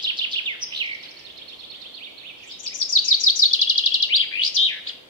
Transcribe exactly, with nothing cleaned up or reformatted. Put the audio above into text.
(no speech)